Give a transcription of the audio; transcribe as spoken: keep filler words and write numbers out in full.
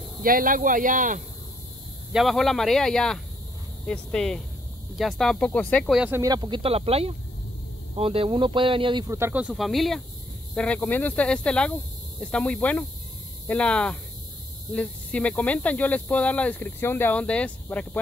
Ya el agua ya, ya bajó la marea, ya, este, ya está un poco seco, ya se mira poquito la playa, donde uno puede venir a disfrutar con su familia. Les recomiendo este, este lago, está muy bueno. En la, les, si me comentan, yo les puedo dar la descripción de a dónde es, para que puedan.